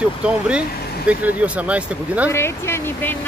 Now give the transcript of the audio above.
Октомври 2018 година. Третия ни ден.